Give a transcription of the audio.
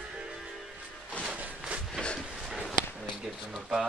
And then give them a bath.